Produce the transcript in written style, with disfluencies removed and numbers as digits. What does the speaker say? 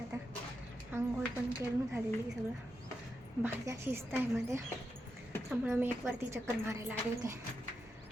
आता आंघोळ पण करून झालेली, सगळं भाज्या शिजत आहे मध्ये, त्यामुळं मी एक वरती चक्कर मारायला आले होते.